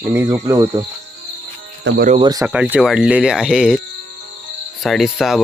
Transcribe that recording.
आणि मी झोपलो होतो. आता बरोबर सकाळचे वाजलेले आहेत 6:30.